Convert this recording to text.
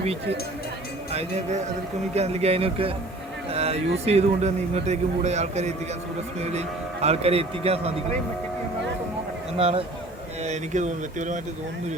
Beach അതിനെയൊക്കെ അതിക്രമിക്കാൻ അല്ലെങ്കിൽ അതിനൊക്കെ യൂസ് ചെയ്തുകൊണ്ട് തന്നെ ഇങ്ങോട്ടേക്കും കൂടെ ആൾക്കാരെ എത്തിക്കാൻ, സൂറത്ത് മേഖലയിൽ ആൾക്കാരെ എത്തിക്കാൻ സാധിക്കും എന്നാണ് എനിക്ക് തോന്നുന്നത്, വ്യക്തിപരമായിട്ട് തോന്നുന്നൊരു.